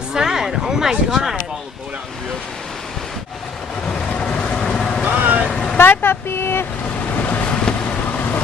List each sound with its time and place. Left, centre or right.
0.1 s a sound: centre
3.8 s vehicle: left
5.0 s vehicle: right
5.5 s vehicle: centre
5.8 s speech: left
7.4 s vehicle: left